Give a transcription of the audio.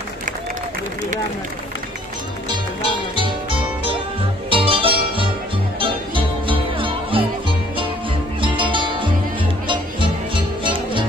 (no speech)